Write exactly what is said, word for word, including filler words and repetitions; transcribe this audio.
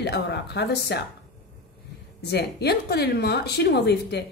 الأوراق، هذا الساق. زين، ينقل الماء، شنو وظيفته؟